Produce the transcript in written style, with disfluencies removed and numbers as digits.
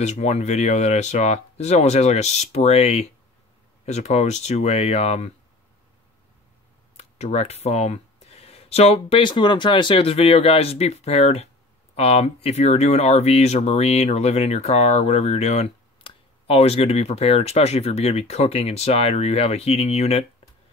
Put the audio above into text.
This one video that I saw, this almost has like a spray as opposed to a direct foam. So basically what I'm trying to say with this video, guys, is be prepared. If you're doing RVs or marine or living in your car or whatever you're doing, always good to be prepared, especially if you're going to be cooking inside or you have a heating unit.